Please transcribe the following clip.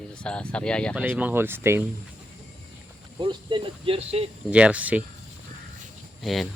Dito sa Sariaya. Pala yung mga Holstein. Holstein at Jersey. Jersey. Ayan.